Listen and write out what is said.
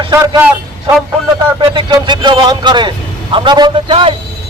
সরকার সম্পূর্ণ তার ব্যতিক্রম চিত্র বহন করে। আমরা বলতে চাই,